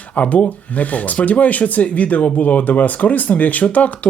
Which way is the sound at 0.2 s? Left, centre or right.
Left.